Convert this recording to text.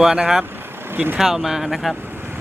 นะครับ กินข้าวมานะครับ